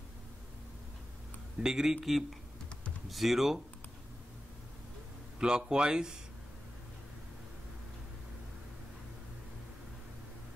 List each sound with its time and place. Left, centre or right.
1.6 s speech: centre
5.4 s speech: centre